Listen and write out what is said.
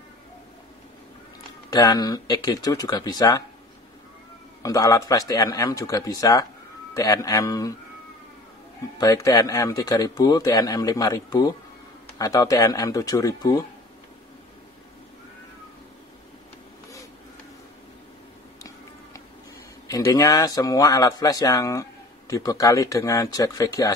Dan EGCU juga bisa. Untuk alat flash TNM juga bisa. TNM, baik TNM 3000, TNM 5000, atau TNM 7000. Intinya semua alat flash yang dibekali dengan jack VGA.